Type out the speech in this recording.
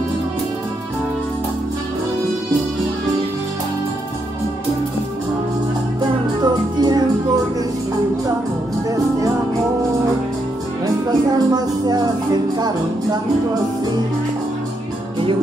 Tanto tiempo disfrutamos de este amor, nuestras almas se acercaron tanto así que yo.